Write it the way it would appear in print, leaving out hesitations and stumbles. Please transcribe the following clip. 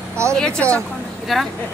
ये चाचा कौन है? इधर आ।